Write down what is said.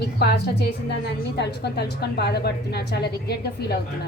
మీకు పాస్ట్లో చేసిందని అన్ని తలుచుకొని తలుచుకొని బాధపడుతున్నారు, చాలా రిగ్రెట్గా ఫీల్ అవుతున్నారు.